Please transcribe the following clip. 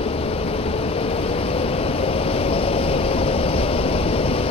(no speech)